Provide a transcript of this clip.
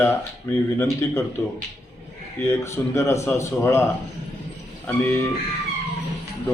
मी विनंती करतो की एक सुंदर असा सोहळा आणि.